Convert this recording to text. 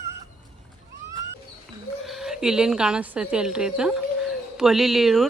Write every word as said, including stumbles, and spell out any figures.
ಇಲ್ಲೇನು ಕಾಣಿಸ್ತೈತಿ ಅಲ್ರಿ, ಇದು ಪೊಲಿಲೀರು.